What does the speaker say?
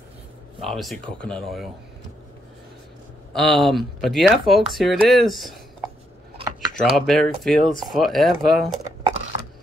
Obviously coconut oil. But yeah, folks, here it is. Strawberry Fields Forever.